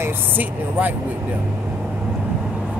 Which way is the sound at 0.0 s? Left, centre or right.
Right.